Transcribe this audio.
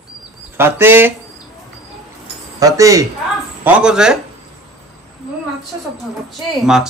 ସ୍ୱାତି, ସ୍ୱାତି, କଣ କରୁଛ? ମୁଁ ମାଛ ସଫା କରୁଛି। ମାଛ।